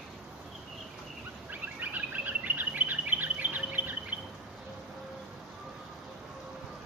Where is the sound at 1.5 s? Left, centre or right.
Right.